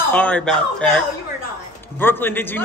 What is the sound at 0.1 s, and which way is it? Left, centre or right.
A man's voice, centre.